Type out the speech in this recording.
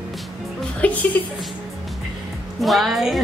What?